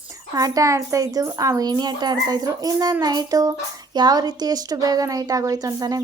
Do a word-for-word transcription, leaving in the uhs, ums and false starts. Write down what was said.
ಆಟ ಆಡ್ತಾಯಿದ್ದು, ಆ ಏಣಿ ಆಟ ಆಡ್ತಾಯಿದ್ರು. ಇನ್ನು ನೈಟು ಯಾವ ರೀತಿ ಎಷ್ಟು ಬೇಗ ನೈಟ್ ಆಗೋಯ್ತು ಅಂತಲೇ.